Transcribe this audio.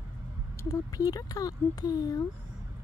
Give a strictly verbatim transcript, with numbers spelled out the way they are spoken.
Little Peter Cottontail.